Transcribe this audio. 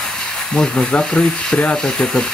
Можно закрыть, спрятать этот.